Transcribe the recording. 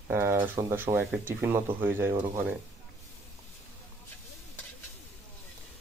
সন্ধ্যার সময় একটা টিফিন মতো হয়ে যায় ওর ওখানে।